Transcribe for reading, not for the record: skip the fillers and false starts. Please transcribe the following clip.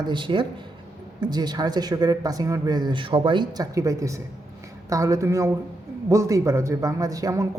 বাংলাদেশের যে 450 cadet passing out বেরিয়েছে সবাই চাকরি পাইতেছে। তাহলে তুমি বলতেই পারো যে বাংলাদেশে এমন।